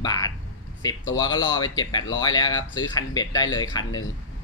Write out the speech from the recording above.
บาท 10 ตัวก็ล่อไป700-800แล้วครับ ซื้อคันเบ็ดได้เลยคันหนึ่ง